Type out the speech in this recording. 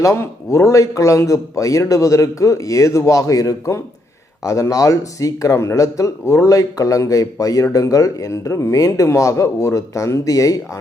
நிலம் உருளைக்கிழங்கு பயிரிடுவதற்கு ஏதுவாக இருக்கும். அதனால் சீக்கிரம் நிலத்தில் உருளைக்கிழங்கை பயிரிடுங்கள் என்று மீண்டுமாக ஒரு தந்தியை.